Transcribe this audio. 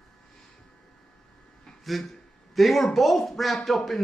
They were both wrapped up in